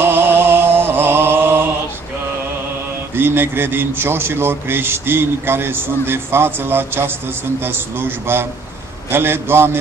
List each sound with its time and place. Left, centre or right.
0.0 s chant: right
3.2 s a man's voice: right